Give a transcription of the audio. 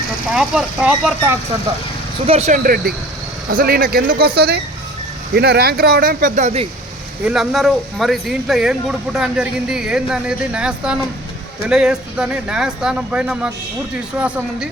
Topper talks అంట సుదర్శన్ రెడ్డి. అసలు ఈయనకి ఎందుకు వస్తుంది? ఈయన ర్యాంక్ రావడం పెద్ద అది. వీళ్ళందరూ మరి దీంట్లో ఏం గుడిపుటాన్ని జరిగింది ఏందనేది న్యాయస్థానం తెలియజేస్తుందని న్యాయస్థానం పైన మాకు పూర్తి విశ్వాసం ఉంది.